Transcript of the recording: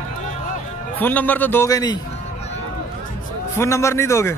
Phone number तो दोगे नहीं, फोन नंबर नहीं दोगे?